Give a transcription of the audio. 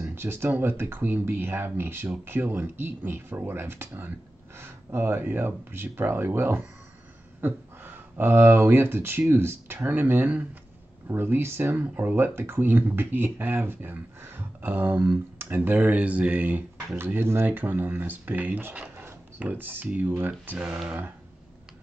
Just don't let the queen bee have me. She'll kill and eat me for what I've done. Yeah, she probably will. We have to choose. Turn him in, release him, or let the queen bee have him. And there's a hidden icon on this page. So let's see what.